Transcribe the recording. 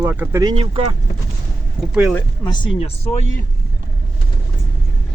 Катеринівка. Купили насіння сої.